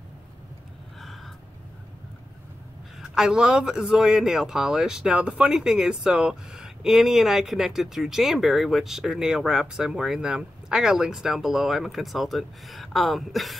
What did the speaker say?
I love Zoya nail polish. Now, the funny thing is, so Annie and I connected through Jamberry, which are nail wraps. I'm wearing them. I got links down below. I'm a consultant.